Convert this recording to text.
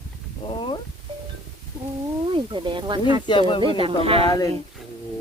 โอ้ย โอ้ยแสดงว่า นี่เสียงเพิ่นเพิ่นนี่ประมาเลย โอ้